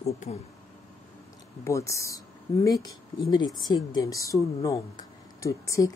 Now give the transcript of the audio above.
Open. But make e no dey take them so long to take.